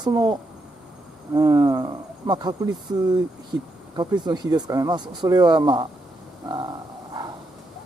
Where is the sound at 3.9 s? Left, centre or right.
Centre.